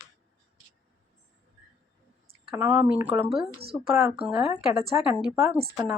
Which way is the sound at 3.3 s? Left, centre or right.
Right.